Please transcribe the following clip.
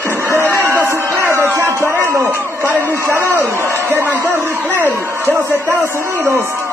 Tremendo suplex de Jack Veneno para el luchador que mandó Ric Flair de los Estados Unidos.